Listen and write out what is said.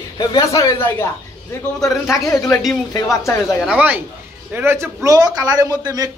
বেচা হয়ে জায়গা, যে কবুতর থাকে এগুলো ডিম থেকে বাচ্চা হয়ে যায় না ভাই। এটা হচ্ছে ব্লু কালারের মধ্যে।